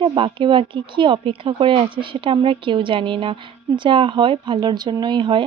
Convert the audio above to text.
বাঁকে বাঁকে কি অপেক্ষা করে আছে সেটা আমরা কেউ জানি না। যা হয় ভালোর জন্যই হয়।